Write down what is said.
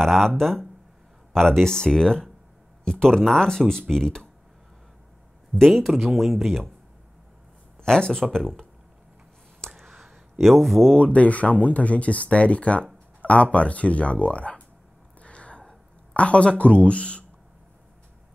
Para descer e tornar-se o espírito dentro de um embrião? Essa é a sua pergunta. Eu vou deixar muita gente histérica a partir de agora. A Rosa Cruz.